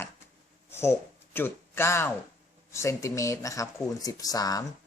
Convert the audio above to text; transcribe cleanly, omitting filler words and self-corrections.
ด 6.9 เซนติเมตรนะครับ คูณ 13